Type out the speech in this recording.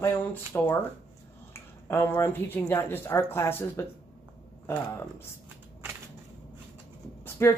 My own store, where I'm teaching not just art classes, but spiritual.